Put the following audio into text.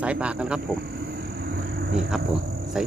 สายปลากันครับผม นี่ครับผมใส